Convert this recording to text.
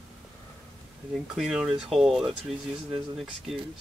I didn't clean out his hole. That's what he's using as an excuse.